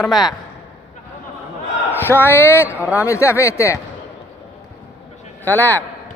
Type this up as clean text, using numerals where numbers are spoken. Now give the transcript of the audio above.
Görmə. Şahin Ramil dəf etdi. Xələf.